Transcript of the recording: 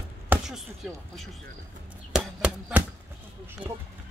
Почувствуй тело, почувствуй.